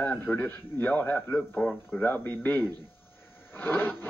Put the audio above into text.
So just y'all have to look for them, because I'll be busy.